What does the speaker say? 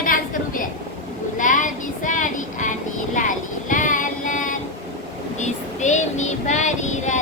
Dance करू बे. गुलाबी साडी आणि लाली लाल लाल, दिसते मी भारी.